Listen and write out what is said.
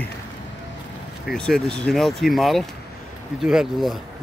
Like I said, this is an LT model. You do have the